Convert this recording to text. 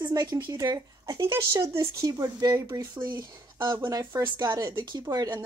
This is my computer. I think I showed this keyboard very briefly when I first got it, the keyboard and